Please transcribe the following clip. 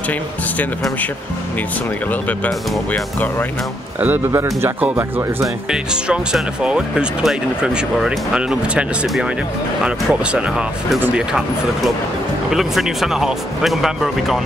Team to stay in the Premiership, we need something a little bit better than what we have got right now. A little bit better than Jack Colback is what you're saying. We need a strong centre forward who's played in the Premiership already, and a number 10 to sit behind him, and a proper centre half who can be a captain for the club. I'll be looking for a new centre half. I think Mbemba will be gone.